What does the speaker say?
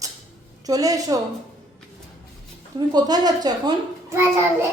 চলে এসো। তুমি কোথায় যাচ্ছ এখন?